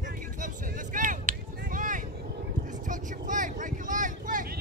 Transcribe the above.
Rookie closer. Let's go. It's fine. Just touch and play. Break your line, quick.